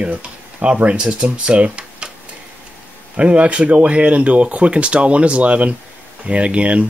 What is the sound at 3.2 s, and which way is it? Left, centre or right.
Speech, right.